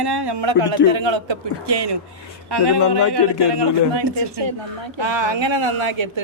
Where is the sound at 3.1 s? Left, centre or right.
Right.